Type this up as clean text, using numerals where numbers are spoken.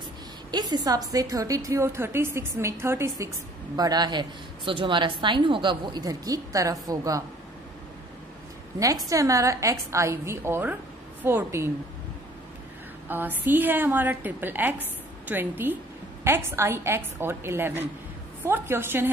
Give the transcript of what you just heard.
इस हिसाब से 33 और 36 में 36 बड़ा है, सो जो हमारा साइन होगा वो इधर की तरफ होगा। नेक्स्ट है हमारा XIV और 14। सी है हमारा XXX 20, XIX और 11। फोर्थ क्वेश्चन है।